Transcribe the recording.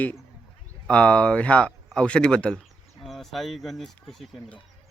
ह्या औषधीबद्दल. साई गणेश कृषी केंद्र.